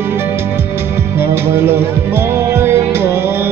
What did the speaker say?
Have I lost my mind?